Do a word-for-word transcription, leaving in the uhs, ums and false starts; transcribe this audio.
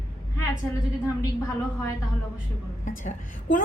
হ্যাঁ, ছেলে যদি ধার্মিক ভালো হয় তাহলে অবশ্যই করবো। আচ্ছা, কোনো।